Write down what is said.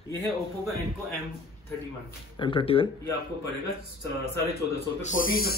ये है ओप्पो का एनको M31। M31। ये आपको पड़ेगा 1450 पे, 1450।